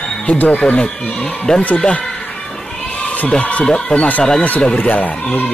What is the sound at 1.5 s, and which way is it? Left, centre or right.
Speech, left.